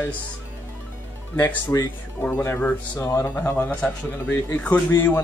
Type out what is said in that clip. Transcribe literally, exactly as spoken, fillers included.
Next week or whenever, so I don't know how long that's actually gonna be. It could be when